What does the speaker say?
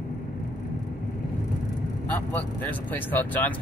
Oh, look, there's a place called John's.